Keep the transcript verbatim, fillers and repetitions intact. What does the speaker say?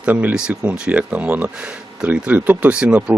Там мілісекунд, чи як там воно, три і три. Тобто всі напруги.